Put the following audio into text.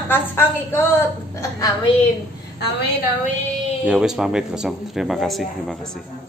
Kosong ikut. Amin. Amin, amin. Ya wis pamit kosong. Terima kasih, terima kasih.